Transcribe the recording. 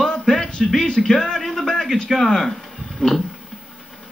All pets should be secured in the baggage car.